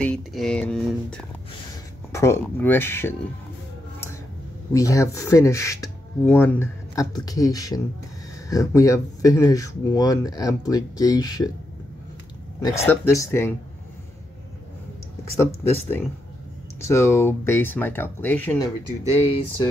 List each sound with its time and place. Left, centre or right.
0.0 s speech: centre
4.7 s speech: centre
12.5 s speech: centre
15.3 s speech: centre
19.2 s speech: left